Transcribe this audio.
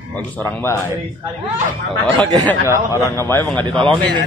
Bagus orang baik. Kalau orang nggak baik mah nggak ditolongin nih.